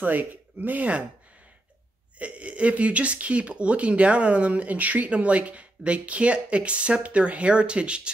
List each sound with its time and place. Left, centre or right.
0.0 s speech: right
2.1 s speech: right